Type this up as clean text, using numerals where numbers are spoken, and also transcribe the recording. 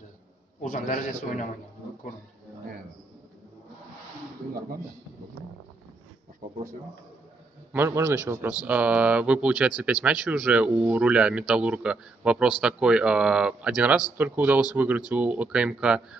O'zini darajasida o'ynamagan ko'rindi. Ну, нормально. Boshqa вопрос yo'q? Можно еще вопрос? Вы, получается, 5 матчей уже у руля «Металлурга». Вопрос такой. Один раз только удалось выиграть у КМК.